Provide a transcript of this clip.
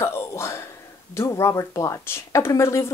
Do Robert Bloch. É o primeiro livro.